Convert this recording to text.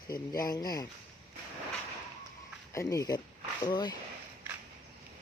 ขึ้นอย่างงาม อันนี้ก็ โอ้ย